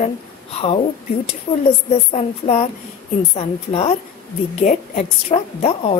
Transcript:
How beautiful is the sunflower? In sunflower, we get extract the oil.